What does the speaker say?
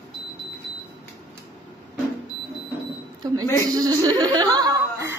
都没吃。